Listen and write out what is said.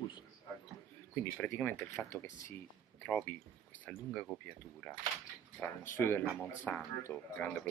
Quindi praticamente il fatto che si trovi questa lunga copiatura tra uno studio della Monsanto, grande